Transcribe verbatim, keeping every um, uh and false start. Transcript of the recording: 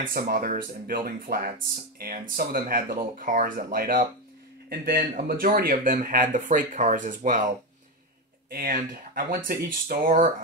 And some others, and building flats, and some of them had the little cars that light up, and then a majority of them had the freight cars as well. And I went to each store.